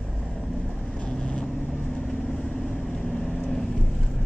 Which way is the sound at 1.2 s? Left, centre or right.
Left.